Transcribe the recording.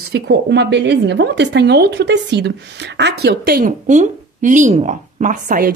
Ficou uma belezinha. Vamos testar em outro tecido. Aqui eu tenho um linho, ó, uma saia.